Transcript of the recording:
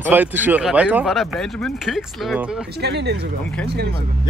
Zwei Tische weiter. War der Benjamin Keks, Leute. Ich kenne den sogar. Warum kennt ihn niemand?